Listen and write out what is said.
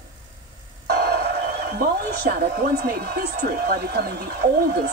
Molly Shattuck once made history by becoming the oldest